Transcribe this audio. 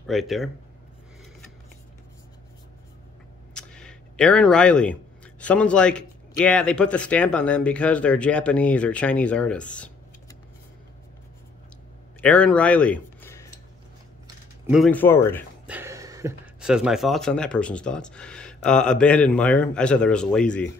Right there. Aaron Riley. Someone's like, yeah, they put the stamp on them because they're Japanese or Chinese artists. Aaron Riley. Moving forward. Says my thoughts on that person's thoughts. Abandoned Meyer. I said they're just lazy.